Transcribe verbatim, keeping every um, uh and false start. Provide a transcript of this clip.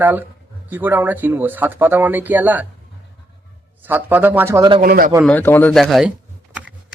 ডাল কী করে আমরা চিনবো? সাত পাতা মানে কি এলাচ? সাত পাতা পাঁচ পাতাটা কোনো ব্যাপার নয়, তোমাদের দেখাই।